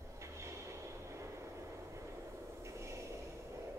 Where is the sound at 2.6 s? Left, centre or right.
Right.